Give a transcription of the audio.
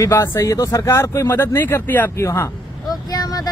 बात सही है। तो सरकार कोई मदद नहीं करती आपकी वहाँ? वो क्या मदद।